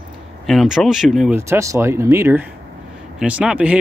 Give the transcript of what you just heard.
And I'm troubleshooting it with a test light and a meter, and it's not behaving.